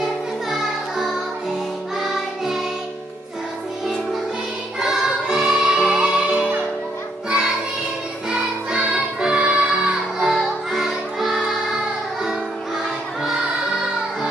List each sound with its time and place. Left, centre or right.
0.0 s music: centre
4.7 s music: centre
8.3 s music: centre